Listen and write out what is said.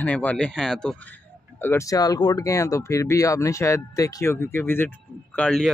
रहने वाले हैं तो अगर सियालकोट के हैं तो फिर भी आपने शायद देखी हो, क्योंकि विज़िट कर लिया।